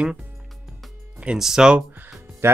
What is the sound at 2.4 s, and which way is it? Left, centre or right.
Speech, right.